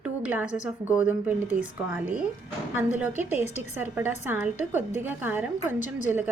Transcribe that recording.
2 glasses of గోధుమ పిండి తీసుకోవాలి. అందులోకి టేస్ట్కి సరిపడా సాల్ట్, కొద్దిగా కారం, కొంచెం జీలకర్ర.